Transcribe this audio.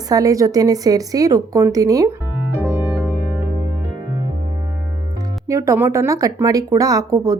ಮಸಾಲೆ ಜೊತೆನೇ ಸೇರಿಸಿ ರುಬ್ಕೊತೀನಿ. ನೀವು ಟೊಮೊಟೊನ ಕಟ್ ಮಾಡಿ ಕೂಡ ಹಾಕೋಬೋದು.